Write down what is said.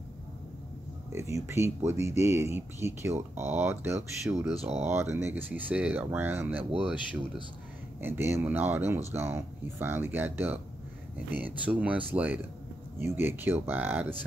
If you peep what he did, he killed all Duck shooters or all the niggas he said around him that was shooters. And then when all them was gone, he finally got Duck. And then 2 months later, you get killed by out of